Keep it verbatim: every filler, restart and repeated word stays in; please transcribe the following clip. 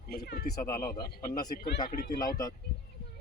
म्हणजे प्रतिसाद आला होता. पन्नास एकर काकडी ते लावतात.